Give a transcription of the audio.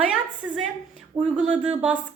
Hayat size uyguladığı baskı.